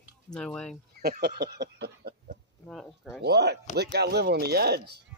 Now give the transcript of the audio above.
No way. That is gross. What? Gotta live on the edge.